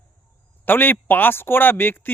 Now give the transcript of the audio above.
তাহলে এই পাস করা ব্যক্তি।